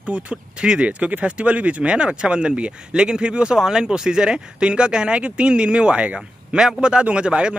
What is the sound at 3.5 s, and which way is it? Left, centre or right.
Speech, centre.